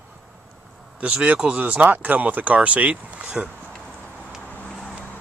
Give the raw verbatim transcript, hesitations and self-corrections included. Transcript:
This vehicle does not come with a car seat.